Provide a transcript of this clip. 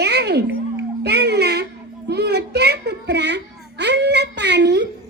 आहे. त्यांना मोत्या कुत्रा अन्न पाणी.